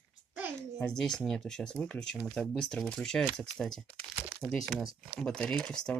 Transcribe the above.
А здесь нету. Сейчас выключим. Вот так быстро выключается, кстати. Вот здесь у нас батарейки вставляются.